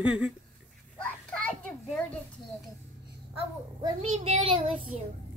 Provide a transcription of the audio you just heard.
What time to build it together? Oh, let me build it with you.